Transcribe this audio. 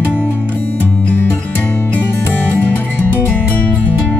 (no speech)